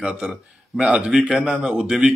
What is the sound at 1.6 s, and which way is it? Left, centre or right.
Speech, centre.